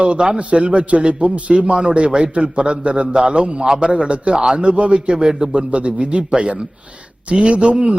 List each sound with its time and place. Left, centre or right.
0.0 s a man's voice: right
3.6 s a man's voice: right
3.9 s a man's voice: right
5.1 s a man's voice: right
5.5 s a man's voice: right
7.3 s a man's voice: right